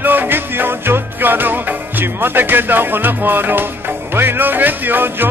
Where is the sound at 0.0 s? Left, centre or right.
Right.